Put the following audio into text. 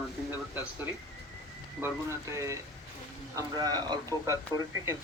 দিন যাবত কাজ করি। বরগুনাতে আমরা অল্প কাজ করেছি, কিন্তু।